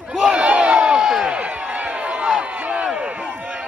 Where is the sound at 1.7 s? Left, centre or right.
Right.